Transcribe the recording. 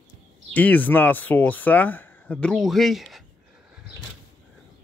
Із насоса другий.